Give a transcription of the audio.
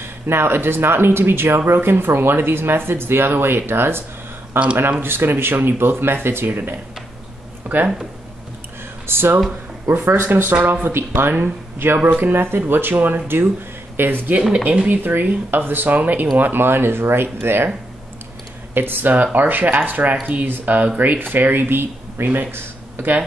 Now, it does not need to be jailbroken for one of these methods. The other way it does. And I'm just going to be showing you both methods here today. Okay? So, we're first going to start off with the unjailbroken method. What you want to do is get an MP3 of the song that you want. Mine is right there. It's Arsha Astaraki's Great Fairy Beat remix. Okay?